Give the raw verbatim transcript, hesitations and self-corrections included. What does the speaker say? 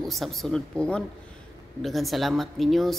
Usab sunod pohon. Daghan salamat ninyo.